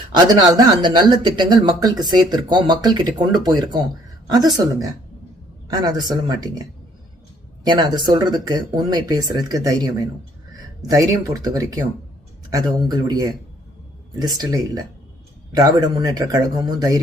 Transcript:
அதனால தான் அந்த நல்ல திட்டங்கள் மக்களுக்கு சேர்த்திருக்கோம், மக்கள்கிட்ட கொண்டு போயிருக்கோம். அதை சொல்லுங்க. ஆனா அதை சொல்ல மாட்டீங்க. ஏன்னா அதை சொல்றதுக்கு, உண்மை பேசுறதுக்கு தைரியம் வேணும். தைரியம் பொறுத்த வரைக்கும் அது உங்களுடைய லிஸ்டில் இல்லை. திராவிட முன்னேற்ற கழகமும் தைரியம்.